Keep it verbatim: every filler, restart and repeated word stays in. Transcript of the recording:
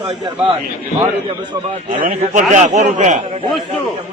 અગિયાર બાર બાર રૂપિયા બસો બાર. હાલવાની ઉપર છે, આ કોરું છે.